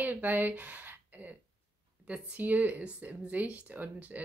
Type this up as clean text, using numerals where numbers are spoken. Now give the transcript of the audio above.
Weil das Ziel ist in Sicht und